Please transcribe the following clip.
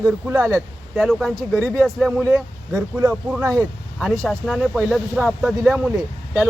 घरकुलं आल्यात त्या लोकांची गरिबी असल्यामुळे घरकुलं अपूर्ण आहेत आणि शासनाने पहिला दुसरा हप्ता दिल्यामुळे त्या.